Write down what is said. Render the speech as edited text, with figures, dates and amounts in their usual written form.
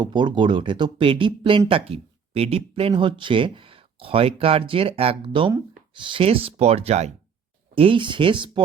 ওপর গড়ে ওঠে। তো পেডিপ্লেনটা কি? পেডিপ্লেন হচ্ছে ক্ষয়কার্যের একদম শেষ পর্যায়। এই শেষ